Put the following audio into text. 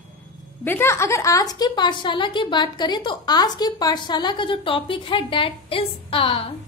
बेटा अगर आज की पाठशाला की बात करें तो आज की पाठशाला का जो टॉपिक है that is a.